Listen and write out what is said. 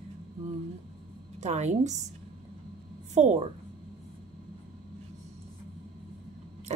Times 4.